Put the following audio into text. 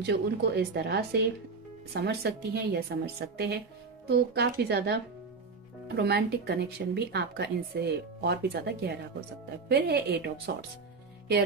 जो उनको इस तरह से समझ सकती हैं या समझ सकते हैं, तो काफ़ी ज़्यादा रोमांटिक कनेक्शन भी आपका इनसे और भी ज़्यादा गहरा हो सकता है। फिर है 8 ऑफ सॉर्ड्स।